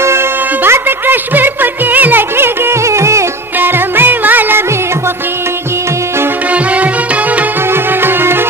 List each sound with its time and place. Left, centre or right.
0.0 s music: right
3.5 s music: right
6.5 s music: right
7.7 s music: right